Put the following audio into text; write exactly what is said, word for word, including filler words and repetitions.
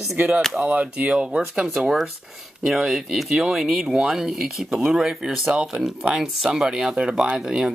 Just a good all-out deal. Worst comes to worst, you know, if, if you only need one, you can keep the Blu-ray for yourself and find somebody out there to buy the, you know,